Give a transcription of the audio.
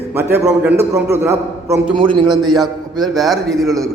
മറ്റേ പ്രോംപ്റ്റ്, രണ്ട് പ്രോംപ്റ്റ് കൊടുത്താൽ ആ പ്രോംപ്റ്റും കൂടി നിങ്ങൾ എന്ത് ചെയ്യുക, കോപ്പി ചെയ്താൽ വേറെ രീതിയിലുള്ളത് കിട്ടും.